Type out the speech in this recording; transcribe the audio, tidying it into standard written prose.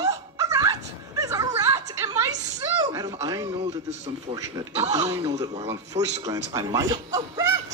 A rat! There's a rat in my soup! Madam, I know that this is unfortunate, and I know that while on first glance I might have... A rat!